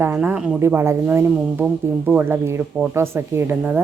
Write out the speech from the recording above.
ആണ് മുടി വളരുന്നതിന് മുമ്പും പിമ്പുമുള്ള വീട് ഫോട്ടോസൊക്കെ ഇടുന്നത്.